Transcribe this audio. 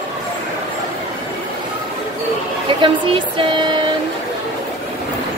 Here comes Easton.